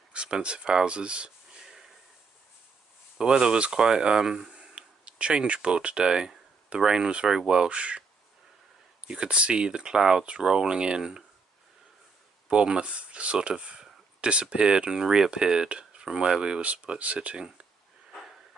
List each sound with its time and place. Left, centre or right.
0.1 s speech: right
3.2 s speech: centre
9.0 s speech: centre
12.4 s speech: centre